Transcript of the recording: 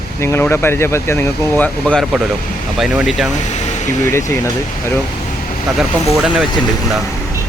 നിങ്ങളൂടെ പരിചയപ്പെടുത്തിയാൽ നിങ്ങൾക്കും ഉപകാരപ്പെടുമല്ലോ. അപ്പോൾ അതിന് വേണ്ടിയിട്ടാണ് ഈ വീഡിയോ ചെയ്യുന്നത്. ഒരു തകർപ്പൻ ബോർഡ് തന്നെ വെച്ചിട്ടുണ്ട് ഉണ്ടാ.